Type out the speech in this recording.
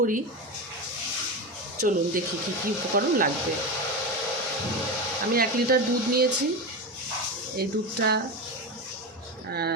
করি। চলুন দেখি কী কী উপকরণ লাগবে। আমি 1 লিটার দুধ নিয়েছি। এই দুধটা